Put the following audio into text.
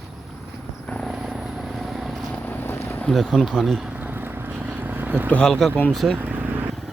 দেখুন পানি একটু হালকা কমছে।